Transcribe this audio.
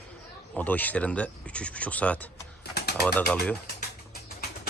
O da işlerinde 3-3,5 saat havada kalıyor.